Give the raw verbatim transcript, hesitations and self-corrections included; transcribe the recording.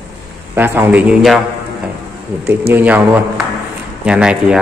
Ba phòng thì như nhau. Đấy, diện tích như nhau luôn. Nhà này thì.